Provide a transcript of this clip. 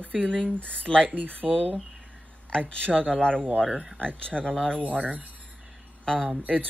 Feeling slightly full, I chug a lot of water. I chug a lot of water. It's